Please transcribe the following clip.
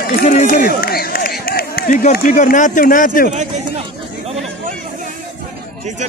यसरी यसरी पिक गर, पिक गर, नाच्यौ नाच्यौ।